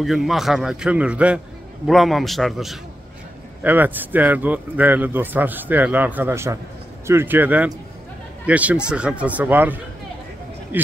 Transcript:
Bugün makarna kömürde bulamamışlardır. Evet değerli dostlar, değerli arkadaşlar. Türkiye'de geçim sıkıntısı var.